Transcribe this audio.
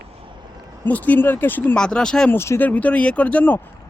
মুসলিমদেরকে শুধু মাদ্রাসায় মসজিদের ভিতরে ইয়ে করার জন্য?